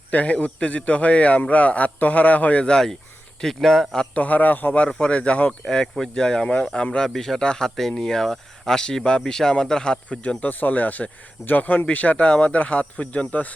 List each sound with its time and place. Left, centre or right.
0.1 s speech: left; by 4.0 s centre
4.1 s a man's voice: left
4.9 s speech: centre